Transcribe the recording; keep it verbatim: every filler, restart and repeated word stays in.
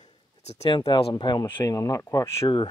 It's a ten thousand pound machine. I'm not quite sure.